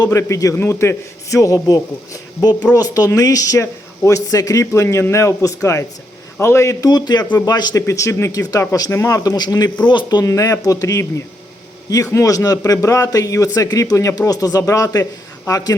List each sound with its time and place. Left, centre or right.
0.1 s a man's voice: left
0.5 s a man's voice: left
4.6 s a man's voice: left
6.8 s a man's voice: left
7.8 s a man's voice: left
9.3 s speech: left
9.8 s speech: left
10.2 s a man's voice: left
12.1 s a man's voice: left
13.7 s speech: left
13.9 s speech: left